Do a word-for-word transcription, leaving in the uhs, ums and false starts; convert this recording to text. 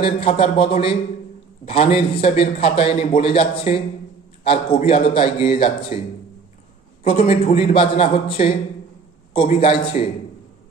খাতার বদলে ধানের হিসাবের খাতা এনে বলে যাচ্ছে, আর কবি আলো তাই গেয়ে যাচ্ছে। প্রথমে ঢুলির বাজনা হচ্ছে, কবি গাইছে।